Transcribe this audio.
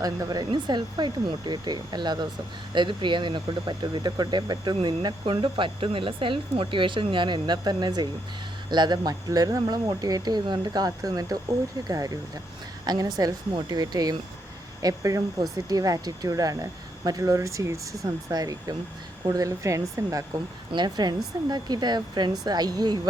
എന്താ പറയുക, ഞാൻ സെൽഫായിട്ട് മോട്ടിവേറ്റ് ചെയ്യും എല്ലാ ദിവസവും. അതായത് പ്രിയ നിന്നെക്കൊണ്ട് പറ്റും, നിന്നെക്കൊണ്ടേ പറ്റും, നിന്നെക്കൊണ്ട് പറ്റുന്നില്ല. സെൽഫ് മോട്ടിവേഷൻ ഞാൻ എന്നെ തന്നെ ചെയ്യും. അല്ലാതെ മറ്റുള്ളവർ നമ്മളെ മോട്ടിവേറ്റ് ചെയ്യുന്നതുകൊണ്ട് കാത്തു നിന്നിട്ട് ഒരു കാര്യമില്ല. അങ്ങനെ സെൽഫ് മോട്ടിവേറ്റ് ചെയ്യും. എപ്പോഴും പോസിറ്റീവ് ആറ്റിറ്റ്യൂഡാണ്. മറ്റുള്ളവരോട് ചിരിച്ച് സംസാരിക്കും, കൂടുതൽ ഫ്രണ്ട്സ് ഉണ്ടാക്കും. അങ്ങനെ ഫ്രണ്ട്സ് ഉണ്ടാക്കിയിട്ട് ഫ്രണ്ട്സ് അയ്യേ.